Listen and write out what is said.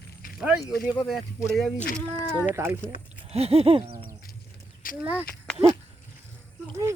এই ওদিকে কোথায় যাচ্ছিস, পড়ে যাবি, সোজা তাল খেয়ে। হ্যাঁ।